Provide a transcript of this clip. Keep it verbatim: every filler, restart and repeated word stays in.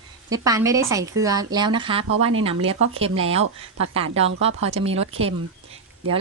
เจ๊ปานไม่ได้ใส่เกลือแล้วนะคะ เพราะว่าในหนำเลียบก็เค็มแล้ว ผักกาดดองก็พอจะมีรสเค็ม เดี๋ยว